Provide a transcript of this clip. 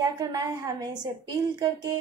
क्या करना है, हमें इसे पील करके।